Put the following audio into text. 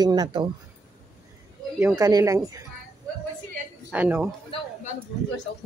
Na to. Yung kanilang ano.